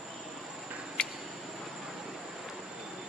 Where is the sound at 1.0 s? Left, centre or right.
Left.